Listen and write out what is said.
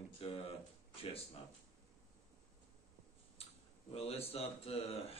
Chestnut. Well, let's start.